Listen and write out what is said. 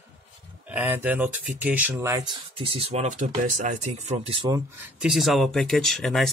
And the notification light. This is one of the best, I think, from this phone. This is our package, a nice